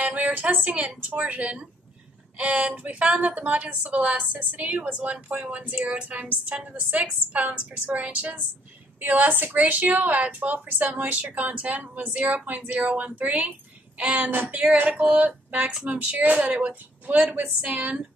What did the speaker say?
And we were testing it in torsion, and we found that the modulus of elasticity was 1.10 times 10 to the 6 pounds per square inches. The elastic ratio at 12% moisture content was 0.013, and the theoretical maximum shear that it would withstand